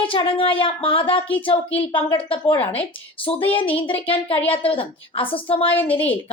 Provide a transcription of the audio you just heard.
ചടങ്ങായ മാതാ കി ചൌക്കിയിൽ പങ്കെടുത്തപ്പോഴാണ് സുധയെ നിയന്ത്രിക്കാൻ കഴിയാത്ത വിധം അസ്വസ്ഥമായ നിലയിൽ.